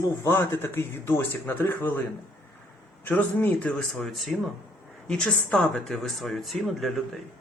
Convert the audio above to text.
Такий відосик на 3 хвилини. Чи розумієте ви свою ціну? І чи ставите ви свою ціну для людей?